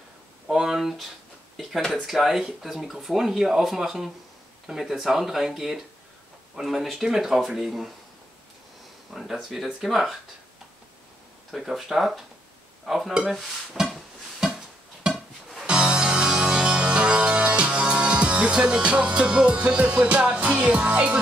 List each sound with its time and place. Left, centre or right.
0.5 s a sound: centre
1.6 s stir: centre
2.6 s speech: centre
9.1 s stir: centre
11.5 s stir: centre
14.4 s music: centre
15.0 s a sound: centre
15.6 s music: centre